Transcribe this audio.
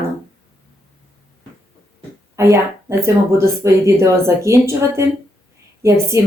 А я на цьому буду своє відео закінчувати. Я всім